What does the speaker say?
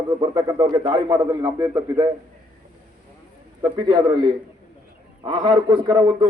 ಬರ್ತಕ್ಕಂಥವ್ರಿಗೆ ದಾಳಿ ಮಾಡೋದ್ರಲ್ಲಿ ನಮ್ದೇನ್ ತಪ್ಪಿದೆ? ತಪ್ಪಿದೆಯಾ ಅದರಲ್ಲಿ? ಆಹಾರಕ್ಕೋಸ್ಕರ ಒಂದು.